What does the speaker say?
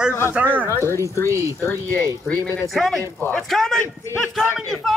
Where's the turn? 33, 38, 3 minutes. Coming! It's coming! It's coming, you.